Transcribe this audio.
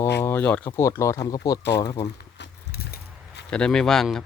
หยอดข้าวโพดรอทำข้าวโพดต่อครับผม จะได้ไม่ว่างครับ